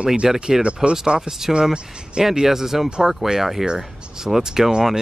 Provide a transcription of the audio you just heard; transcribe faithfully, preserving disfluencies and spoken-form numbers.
Dedicated a post office to him, and he has his own parkway out here. So let's go on in.